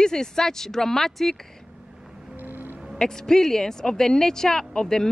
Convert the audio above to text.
This is such dramatic experience of the nature of the